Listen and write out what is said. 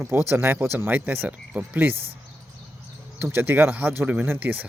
पोहोचन नाही पोहोचन माहीत नाही सर, पण प्लीज तुमच्या तिघांना हात जोडून विनंती आहे सर.